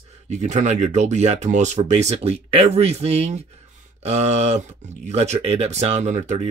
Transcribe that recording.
You can turn on your Dolby Atmos for basically everything. You got your ADAPT sound under 30